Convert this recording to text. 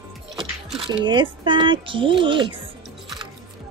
Ok, esta, ¿qué es?